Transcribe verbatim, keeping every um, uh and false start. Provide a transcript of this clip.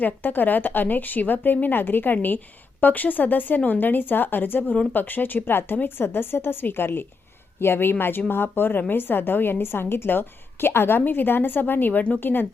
व्यक्त करत अनेक शिवप्रेमी नागरिकांनी पक्ष सदस्य नोंदणीचा अर्ज भरून पक्षाची प्राथमिक सदस्यता स्वीकारली. यावेळी माजी महापौर रमेश जाधव यांनी सांगितलं की आगामी विधानसभा निवडणुकीनंतर.